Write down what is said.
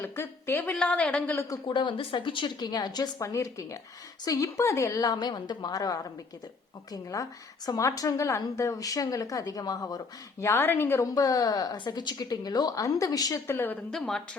தேவையில்லாத இடங்களுக்கு கூட வந்து சகிச்சிருக்கீங்க, அட்ஜஸ்ட் பண்ணியிருக்கீங்க. ஸோ இப்போ அது எல்லாமே வந்து மாற ஆரம்பிக்குது. ஓகேங்களா? ஸோ மாற்றங்கள் அந்த விஷயங்களுக்கு அதிகமாக வரும். யாரை நீங்க ரொம்ப சகிச்சுக்கிட்டீங்களோ அந்த விஷயத்துல இருந்து மாற்றம்.